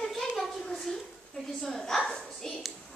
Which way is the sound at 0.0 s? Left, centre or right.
Centre.